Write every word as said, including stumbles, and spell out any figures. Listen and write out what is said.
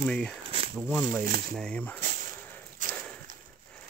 Me the one lady's name.